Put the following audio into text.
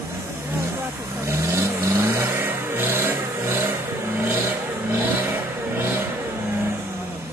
(no speech)